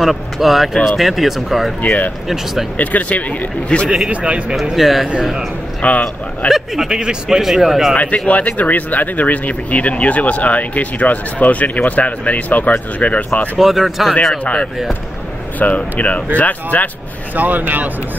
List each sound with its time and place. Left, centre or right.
0.0 s speech: centre
1.8 s speech: left
4.1 s a man's voice: right
4.7 s speech: centre
5.8 s speech: left
6.5 s speech: centre
7.9 s speech: left
13.6 s speech: centre
14.4 s speech: left
17.4 s speech: right